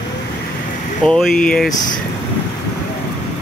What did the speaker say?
Hoy es